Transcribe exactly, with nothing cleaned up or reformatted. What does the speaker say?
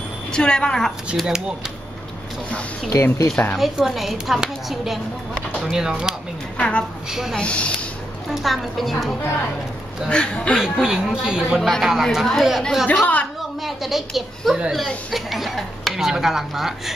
ชื่ออะไรบ้างนะครับ ชิวแดงม่วงสองสาม เกมที่สาม ให้ตัวไหนทำให้ชิวแดงม่วงวะ ตรงนี้เราก็ไม่ไง อ่าครับ ตัวไหนหน้าตามันเป็นยังไง ผู้หญิงผู้หญิงขี่บนปะการังครับ เผื่อเผื่อย อดล่วงแม่จะได้เก็บปุ๊บเลย นี่ไม่ใช่ปะการังม้า